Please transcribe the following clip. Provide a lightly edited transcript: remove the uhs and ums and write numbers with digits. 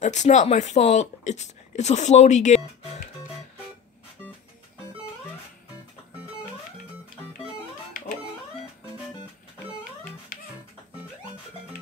That's not my fault. It's a floaty game. Oh.